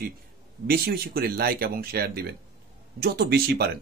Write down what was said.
বেশি বেশি করে লাইক এবং শেয়ার দিবেন, যত বেশি পারেন।